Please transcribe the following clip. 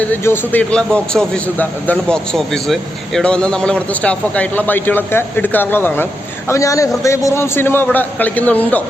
Jose തിയേറ്ററിലെ box office ഇതാണ് box office. ഇവിടെ വന്ന് നമ്മൾ ഇവിടുത്തെ സ്റ്റാഫൊക്കെ ആയിട്ടുള്ള ബൈറ്റുകളൊക്കെ എടുക്കാറുള്ളതാണ്. അപ്പോൾ ഞാൻ ഹൃദയപൂർവ്വം സിനിമ ഇവിടെ കളിക്കുന്നുണ്ടോ?